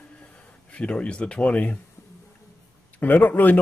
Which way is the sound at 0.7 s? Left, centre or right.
Centre.